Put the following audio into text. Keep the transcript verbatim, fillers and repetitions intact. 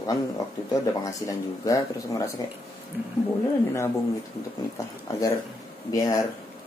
Kan waktu itu ada penghasilan juga, terus aku ngerasa kayak Hmm. boleh lah nih nabung gitu untuk nikah agar biar.